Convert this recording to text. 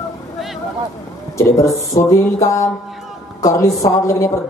चलिए पर सुनील का करली शॉट, लेकिन यहाँ पर।